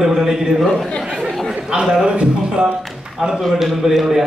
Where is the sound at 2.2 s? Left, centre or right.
Centre.